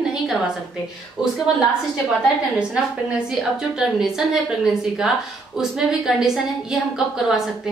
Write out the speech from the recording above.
नहीं करवा सकते। उसके बाद लास्ट स्टेप आता है termination of pregnancy. अब जो टर्मिनेशन है प्रेगनेंसी का, उसमें भी कंडीशन है, ये हम कब करवा सकते हैं।